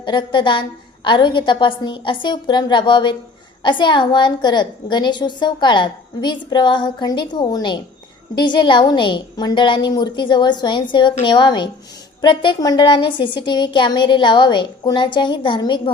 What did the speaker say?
रक्तदान, आरोग्य तपासणी असे उपक्रम राबवावेत असे आवाहन करत गणेशोत्सव काळात वीज प्रवाह खंडित होऊ नये, डीजे लावू नये, मंडळांनी मूर्तीजवळ स्वयंसेवक नेमावे, प्रत्येक मंडळाने CCTV कॅमेरे लावावे, कुणाच्याही धार्मिक.